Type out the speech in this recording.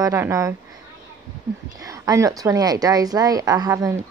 I don't know. I'm not 28 days late. I haven't.